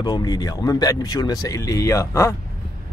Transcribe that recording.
ومليليا، ومن بعد نمشيو للمسائل اللي هي ها.